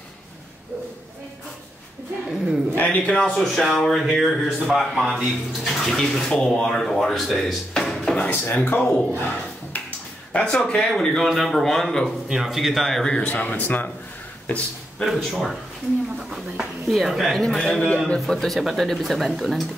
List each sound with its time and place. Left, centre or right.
2.7 s a man's voice: left; by 7.5 s centre
7.7 s a sound: centre
8.2 s speech: left; by 13.5 s centre
13.5 s speech: left
15.0 s speech: centre